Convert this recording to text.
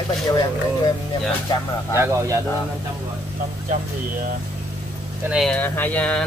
Bao nhiêu em? Đưa em Dạ. 500 rồi. Dạ rồi, dạ đưa 500 rồi. 500 thì Cái này hai.